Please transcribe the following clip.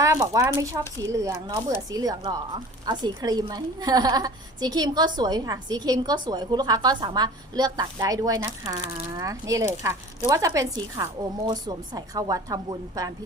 บอกว่าไม่ชอบสีเหลืองเนาะเบื่อสีเหลืองหรอ เอาสีครีมไหม สีครีมก็สวยค่ะ สีครีมก็สวยคุณลูกค้าก็สามารถเลือกตัดได้ด้วยนะคะ นี่เลยค่ะ หรือว่าจะเป็นสีขาวโอโมสวมใส่เข้าวัดทำบุญการพิ